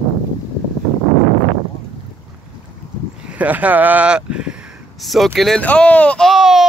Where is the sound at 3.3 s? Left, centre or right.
Centre.